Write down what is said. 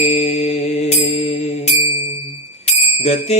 ಗತಿ.